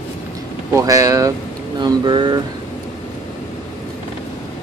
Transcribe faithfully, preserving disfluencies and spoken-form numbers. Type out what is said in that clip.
We'll have number.